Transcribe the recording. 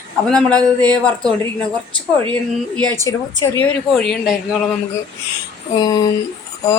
അപ്പോൾ നമ്മളത് വറുത്തുകൊണ്ടിരിക്കുന്നത്. കുറച്ച് കോഴി ഈ ആഴ്ചയിൽ ചെറിയൊരു കോഴി ഉണ്ടായിരുന്നുള്ളൂ നമുക്ക്. അപ്പോൾ.